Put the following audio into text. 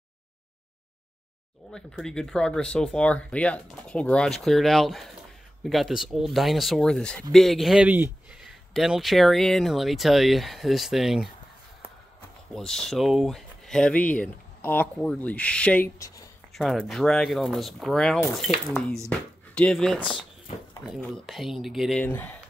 We're making pretty good progress so far. We got the whole garage cleared out. We got this old dinosaur, this big, heavy dental chair in. And let me tell you, this thing was so heavy and awkwardly shaped. Trying to drag it on this ground, was hitting these divots. It was a pain to get in.